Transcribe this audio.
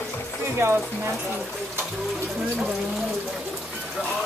Look at y'all, it's messy.